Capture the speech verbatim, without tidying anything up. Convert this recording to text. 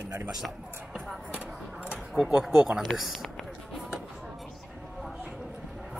になりました。ここは福岡なんです。